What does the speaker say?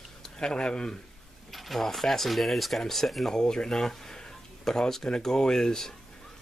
I don't have them fastened in, I just got them set in the holes right now. But how it's going to go is